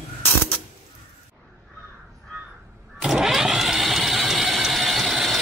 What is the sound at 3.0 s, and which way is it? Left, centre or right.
Vehicle, centre.